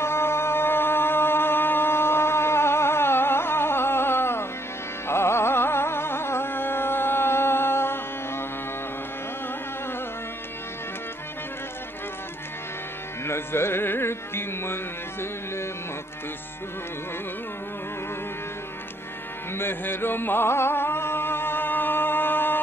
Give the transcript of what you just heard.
नजर की मंजिल मकसूद मेहरमा।